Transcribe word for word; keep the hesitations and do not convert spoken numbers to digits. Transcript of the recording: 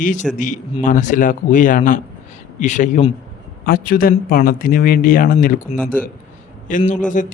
ഈ ചതി മനസ്സിലാക്കുകയാണ്. ഇഷയും അച്യുതൻ പണത്തിന് വേണ്ടിയാണ് നിൽക്കുന്നത് എന്നുള്ള സത്യം.